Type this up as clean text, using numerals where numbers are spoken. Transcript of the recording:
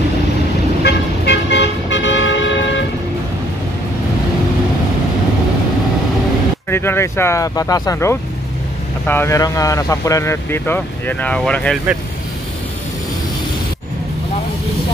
Dito na tayo sa Batasan Road. At merong nasampulan na dito. Yan, walang helmet.